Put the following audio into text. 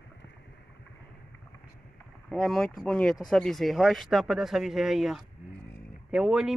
É muito bonita essa bezerra. Olha a estampa dessa bezerra aí, ó. Tem um olhinho.